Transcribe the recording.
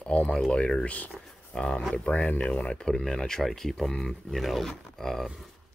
All my lighters, they're brand new when I put them in. I try to keep them, you know,